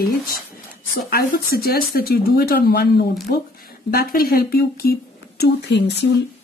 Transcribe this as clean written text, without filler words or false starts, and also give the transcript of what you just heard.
Page. So I would suggest that you do it on one notebook. That will help you keep two things. You'll